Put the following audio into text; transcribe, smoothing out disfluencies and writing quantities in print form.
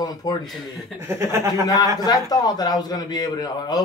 Important to me. I do not, because I thought that I was going to be able to.